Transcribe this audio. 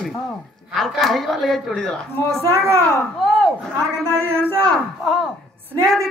ହଁ। ହାଲକା ହେଇଯିବା ଲାଗି ଚଢ଼ିଦେଲା। ମଉସା ଗୋ, ଆର୍ କେନ୍ତା ହେଇଛେ ଜାନଛ? ହଁ। ସ୍ନେହ।